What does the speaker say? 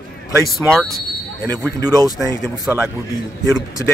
Play smart, and if we can do those things, then we feel like we'll be today.